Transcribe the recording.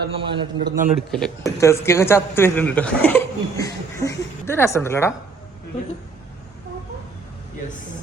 മാനേട്ടന്റെ അടുത്താണ് എടുക്കല്. തെസ്കൊക്കെ ചത്ത് വരുന്നുണ്ട് കേട്ടോ. ഇത് രസമുണ്ടല്ലോടാ.